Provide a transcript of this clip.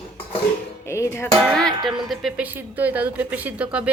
এই ঢাকনা, এটার মধ্যে পেঁপে সিদ্ধ, এই দাদু পেঁপে সিদ্ধ খাবে।